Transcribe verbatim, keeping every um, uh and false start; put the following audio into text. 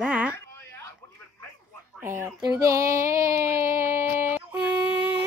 That. And through there.